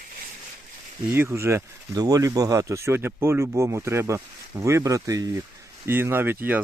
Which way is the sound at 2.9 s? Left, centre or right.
Right.